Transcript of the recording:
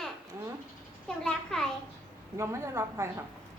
อืม เก็บแล้วใคร ยังไม่ได้รับใครค่ะ